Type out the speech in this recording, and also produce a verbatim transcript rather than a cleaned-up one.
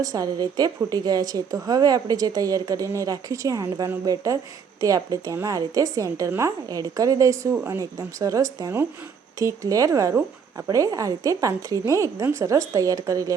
સારી રીતે ફૂટી ગયા છે. તો હવે આપણે જે તૈયાર કરીને રાખ્યું છે હાંડવાનું બેટર, તે આપણે તેમાં આ રીતે સેન્ટરમાં એડ કરી દઈશું અને એકદમ સરસ તેનું થીક લેયરવાળું આપણે આ રીતે પાથરીને એકદમ સરસ તૈયાર કરી.